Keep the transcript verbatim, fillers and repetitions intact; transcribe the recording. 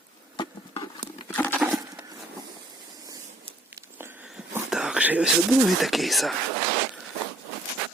Так, ще ось другий такий саженець.